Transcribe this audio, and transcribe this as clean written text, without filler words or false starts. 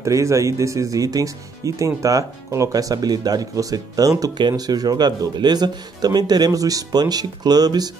Três aí desses itens e tentar colocar essa habilidade que você tanto quer no seu jogador, beleza? Também teremos o Spanish Clubs.